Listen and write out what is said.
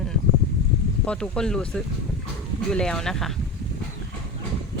เพราะทุกคนรู้สึก อยู่แล้วนะคะ